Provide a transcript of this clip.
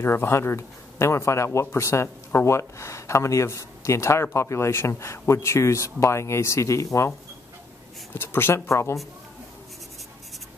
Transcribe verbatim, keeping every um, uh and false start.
Of a hundred. They want to find out what percent or what, how many of the entire population would choose buying a C D. Well, it's a percent problem.